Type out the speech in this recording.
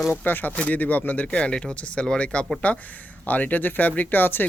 লোকটা সাথে দিয়ে দিব আপনাদেরকে। অ্যান্ড এটা হচ্ছে সালোয়ারের কাপড়টা। আর এটা যে ফ্যাব্রিকটা আছে।